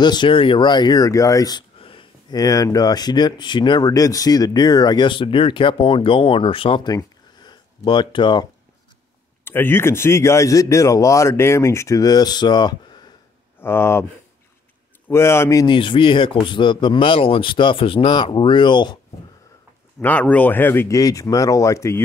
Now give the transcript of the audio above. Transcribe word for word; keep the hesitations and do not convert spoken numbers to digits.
This area right here, guys. And uh, she didn't. She never did see the deer. I guess the deer kept on going or something. But uh, as you can see, guys, it did a lot of damage to this. Uh, uh, well, I mean, these vehicles, the, the metal and stuff is not real, not real heavy gauge metal like they